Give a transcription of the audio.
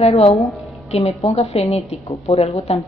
Raro aún que me ponga frenético por algo tan